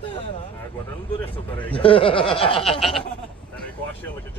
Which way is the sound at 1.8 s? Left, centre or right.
Left.